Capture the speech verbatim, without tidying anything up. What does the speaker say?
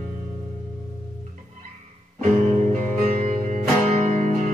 (no speech)